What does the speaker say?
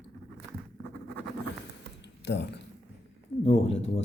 Так. Огляд у вас.